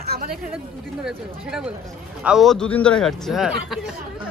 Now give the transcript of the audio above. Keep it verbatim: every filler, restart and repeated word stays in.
আমাদের এখানে দুদিন ধরে চলছে, সেটা বলতে হবে। আর ও দুদিন ধরে খাটছে। হ্যাঁ।